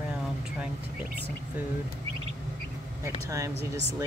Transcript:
Around trying to get some food. At times he just lays.